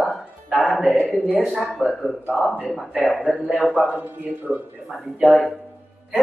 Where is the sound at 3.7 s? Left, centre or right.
Right.